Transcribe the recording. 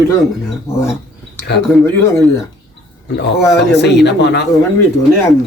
เทิงนะเพราะว่า ครับ มันขึ้นไปอยู่เทิงนี่ มันออก เพราะว่า 24นะพ่อเนาะ เออมันมีตัวแนม